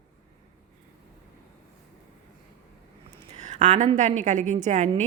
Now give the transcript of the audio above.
ఆనందాన్ని కలిగించే అన్నీ.